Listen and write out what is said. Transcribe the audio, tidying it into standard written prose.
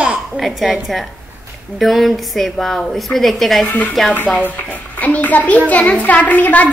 अच्छा, don't say wow. इसमें देखते हैं इसमें क्या वाओ है। अनीका भी चैनल स्टार्ट होने के बाद।